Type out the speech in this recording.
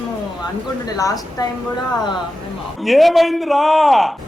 అనుకుంటుండే last time కూడా మేము ఏమైందిరా?